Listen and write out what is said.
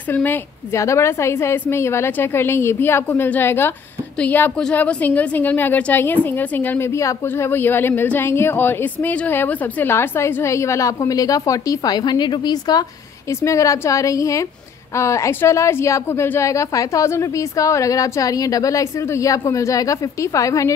में ज़्यादा बड़ा साइज़ है इसमें, ये वाला चेक कर लें, ये भी आपको मिल जाएगा। तो ये आपको जो है वो सिंगल सिंगल में अगर चाहिए, सिंगल सिंगल में भी आपको जो है वो ये वाले मिल जाएंगे। और इसमें जो है वो सबसे लार्ज साइज़ जो है ये वाला आपको मिलेगा 4500 रुपीज़ का। इसमें अगर आप चाह रही हैं एक्स्ट्रा लार्ज, ये आपको मिल जाएगा 5000 रुपीज़ का। और अगर आप चाह रही हैं डबल एक्सेल तो ये आपको मिल जाएगा 5500।